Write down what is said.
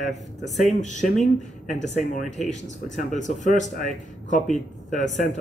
The same shimming and the same orientations. For example, so first I copied the center.